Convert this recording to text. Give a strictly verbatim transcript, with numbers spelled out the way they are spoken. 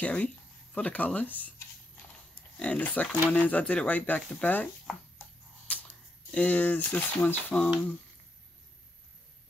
Cherry for the colors. And the second one is, I did it right back to back, is this one's from